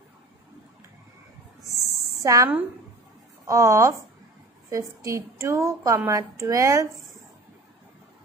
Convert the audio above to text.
Sum of 52 comma 12.